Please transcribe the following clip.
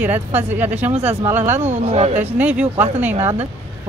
Direto fazer, já deixamos as malas lá no hotel, a gente nem viu o quarto nem nada.